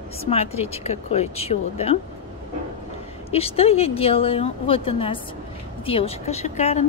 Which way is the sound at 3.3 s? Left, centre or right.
Centre.